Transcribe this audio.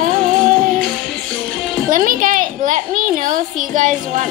Let me know if you guys want